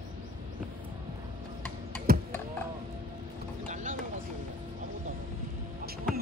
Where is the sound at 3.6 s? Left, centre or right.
Right.